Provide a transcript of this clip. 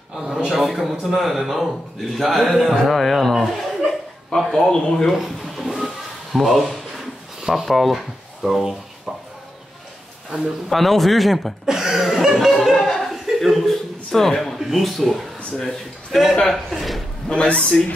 Ah, não, já fica muito na, né, não? Ele já é, né? Já é, não. Paulo morreu. Paulo. Paulo. Então, pá. Ah, não, virgem, pai. Eu não sou. Então. É, mano. Não sou. Sete. Tem um cara. Não, mas sim.